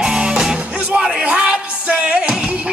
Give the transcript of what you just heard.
Here's what he had to say.